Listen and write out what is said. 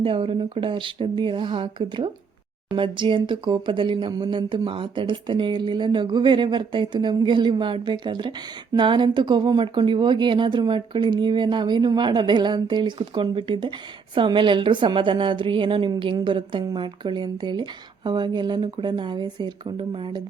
ಅವರೂ ಕೂಡ ಅರ್ಶಿಣದ ನೀರು ಹಾಕಿದ್ರು. ನಮ್ಮ ಅಜ್ಜಿ ಅಂತೂ ಕೋಪದಲ್ಲಿ ನಮ್ಮನ್ನಂತೂ ಮಾತಾಡಿಸ್ತಾನೆ ಇರಲಿಲ್ಲ. ನಗು ಬೇರೆ ಬರ್ತಾಯಿತ್ತು ನಮಗೆ ಅಲ್ಲಿ ಮಾಡಬೇಕಾದ್ರೆ. ನಾನಂತೂ ಕೋಪ ಮಾಡ್ಕೊಂಡು, ಹೋಗಿ ಏನಾದರೂ ಮಾಡ್ಕೊಳ್ಳಿ ನೀವೇ, ನಾವೇನು ಮಾಡೋದಿಲ್ಲ ಅಂತೇಳಿ ಕುತ್ಕೊಂಡ್ಬಿಟ್ಟಿದ್ದೆ. ಸೊ ಆಮೇಲೆ ಎಲ್ಲರೂ ಸಮಾಧಾನ ಆದರು, ಏನೋ ನಿಮ್ಗೆ ಹೆಂಗೆ ಬರುತ್ತೆ ಹಂಗೆ ಮಾಡ್ಕೊಳ್ಳಿ ಅಂತೇಳಿ. ಅವಾಗೆಲ್ಲನೂ ಕೂಡ ನಾವೇ ಸೇರಿಕೊಂಡು ಮಾಡಿದ್ವಿ.